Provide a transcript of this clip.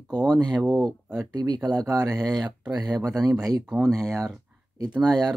कौन है वो, टीवी कलाकार है, एक्टर है, पता नहीं भाई कौन है यार। इतना यार।